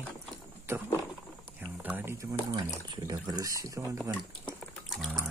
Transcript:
Truk yang tadi teman-teman sudah bersih teman-teman.